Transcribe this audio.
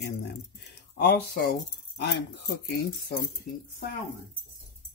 In them. Also, I am cooking some pink salmon.